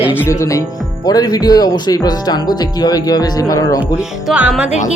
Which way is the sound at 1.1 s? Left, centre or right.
Left.